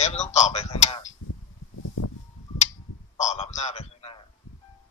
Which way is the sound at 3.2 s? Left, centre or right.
Centre.